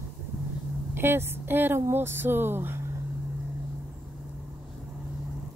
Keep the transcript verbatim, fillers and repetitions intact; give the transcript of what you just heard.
Es hermoso.